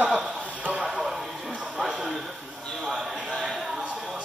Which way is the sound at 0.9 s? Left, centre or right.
Centre.